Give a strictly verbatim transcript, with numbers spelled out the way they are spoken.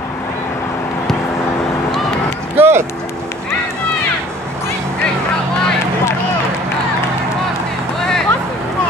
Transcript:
Good.